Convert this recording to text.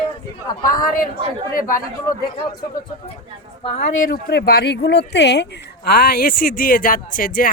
পাহাড়ের উপরে বাড়িগুলো দেখাও, ছোট ছোট পাহাড়ের উপরে বাড়িগুলোতে এসি দিয়ে যাচ্ছে যে।